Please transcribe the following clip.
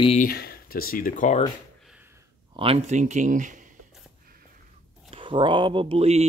To see the car, I'm thinking probably.